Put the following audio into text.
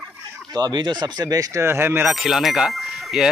तो अभी जो सबसे बेस्ट है मेरा खिलाने का ये है।